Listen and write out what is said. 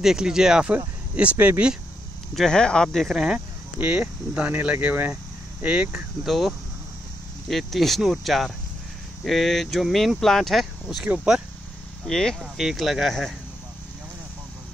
देख लीजिए आप, इस पे भी जो है आप देख रहे हैं ये दाने लगे हुए हैं, 1 2 ये 3 और 4। ये जो मेन प्लांट है उसके ऊपर ये एक लगा है।